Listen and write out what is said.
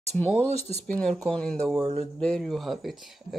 Smallest spinner cone in the world, there you have it.